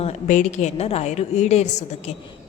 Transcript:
ಬೇಡಿಕೆಯನ್ನು ರಾಯರು ಈಡೇರಿಸೋದಕ್ಕೆ.